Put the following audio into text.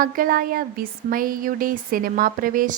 മകളായ വിസ്മയയുടെ സിനിമാ പ്രവേശനം.